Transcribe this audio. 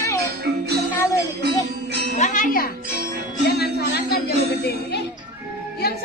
Sengkala niku nggih. Bahaya. Jangan salahkan Jero Gede nggih. Yang